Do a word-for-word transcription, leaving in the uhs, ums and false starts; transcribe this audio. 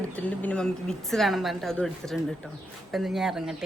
എടുത്തിട്ടുണ്ട്. പിന്നെ മമ്മിക്ക് വിക്സ് വേണം പറഞ്ഞിട്ട് അതും എടുത്തിട്ടുണ്ട് കേട്ടോ. അപ്പം എന്താ, ഞാൻ ഇറങ്ങട്ടെ.